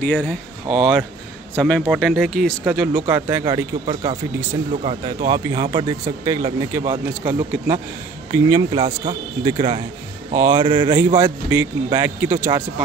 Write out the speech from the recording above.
है। और समय इंपॉर्टेंट है कि इसका जो लुक आता है गाड़ी के ऊपर काफ़ी डिसेंट लुक आता है। तो आप यहाँ पर देख सकते हैं लगने के बाद में इसका लुक कितना प्रीमियम क्लास का दिख रहा है। और रही बात बैक की, तो 4 से 5।